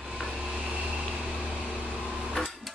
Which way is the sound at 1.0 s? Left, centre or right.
Centre.